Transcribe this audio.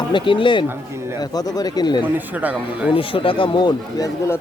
আপনি কিনলেন? আমি কিনলাম। কত করে কিনলেন? 1900 টাকা মনে। 1900 টাকা মন। পেঁয়াজগুলো।